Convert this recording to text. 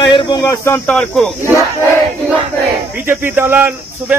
ᱡᱟᱦᱮᱨ ᱵᱚᱸᱜᱟ ᱥᱟᱱᱛᱟᱲ ᱠᱚ᱾ BJP ᱫᱟᱞᱟᱞ ᱥᱩᱵᱮᱱ।